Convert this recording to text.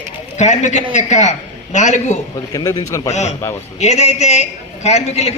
కార్మికుల యొక్క నాలుగు కిందకి దించుకొని పట్టుకోండి, బాగా వస్తుంది. ఏదైతే కార్మికులకు.